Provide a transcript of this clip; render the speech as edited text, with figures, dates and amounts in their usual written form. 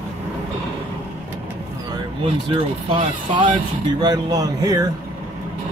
All right, 1055 should be right along here.